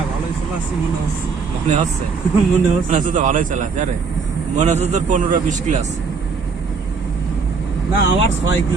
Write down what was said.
ভালোই চালাচ্ছি মনে হচ্ছে। মনে হচ্ছে? মনে হচ্ছে। মনে হচ্ছে তো ভালোই চালাচ্ছে। আরে মনে হচ্ছে তোর 15-20 ক্লাস। না, আমার 6।